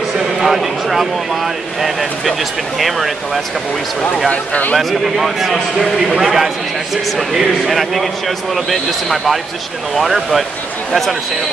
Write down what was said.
I didn't travel a lot and just been hammering it the last couple of weeks with the guys, or last couple of months with the guys in Texas. And I think it shows a little bit just in my body position in the water, but that's understandable.